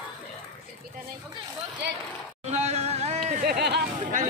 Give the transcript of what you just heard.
Jet.